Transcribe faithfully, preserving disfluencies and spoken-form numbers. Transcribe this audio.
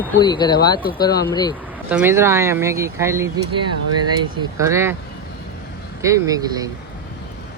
પૂરી કરે, વાતું કરવામાં રહી. તો મિત્રો, અહીંયા મેગી ખાઈ લીધી છે, હવે જઈ છીએ ઘરે. કેવી મેગી લઈ?